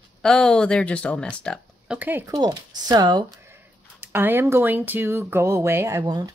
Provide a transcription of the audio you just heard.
Oh, they're just all messed up. Okay, cool. So I am going to go away. I won't